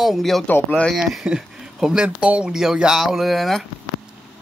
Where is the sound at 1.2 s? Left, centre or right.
Centre.